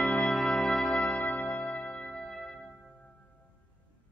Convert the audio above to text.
(no speech)